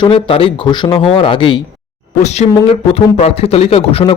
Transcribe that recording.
তারিখ ঘোষণা হওয়ার আগেই পশ্চিমবঙ্গের প্রথম প্রার্থী তালিকা ঘোষণা।